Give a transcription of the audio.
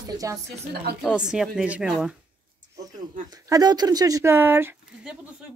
Olsun yap Necmiye baba. Oturun. Hadi oturun çocuklar.